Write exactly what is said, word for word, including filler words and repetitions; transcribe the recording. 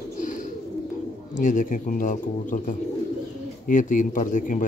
ये देखें कुंदा कबूतर का, ये तीन पर देखें।